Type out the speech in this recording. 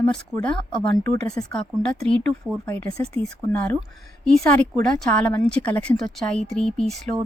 Customers కూడా 1-2 dresses కాకుండా 3 to 4-5 dresses తీసుకున్నారు. ఈసారి కూడా చాలా మంచి కలెక్షన్స్ వచ్చాయి. 3 పీస్లో.